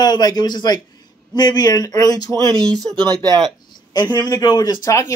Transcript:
Like, it was just like maybe in early 20s, something like that. And him and the girl were just talking.